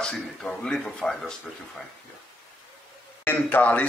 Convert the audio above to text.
Laccinator, little fibers that you find here. Mentalis.